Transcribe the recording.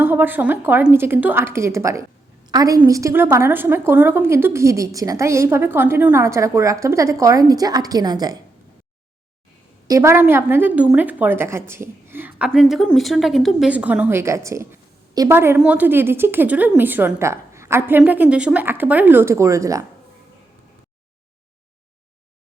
হওয়ার সময় কড়াইয়ের নিচে কিন্তু আটকে যেতে পারে। আর এই মিষ্টিগুলো বানানোর সময় কোনো রকম কিন্তু ঘি দিচ্ছি না, তাই এইভাবে কন্টিনিউ নাড়াচাড়া করে রাখতে হবে যাতে কড়াইয়ের নিচে আটকে না যায়। এবার আমি আপনাদের 2 মিনিট পরে দেখাচ্ছি। আপনি দেখুন মিশ্রণটা কিন্তু বেশ ঘন হয়ে গেছে। এবার এর মধ্যে দিয়ে দিচ্ছি খেজুরের মিশ্রণটা, আর ফ্লেমটা কিন্তু এই সময় একেবারে লোতে করে দিলাম।